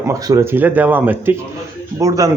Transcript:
Yapmak suretiyle devam ettik. Buradan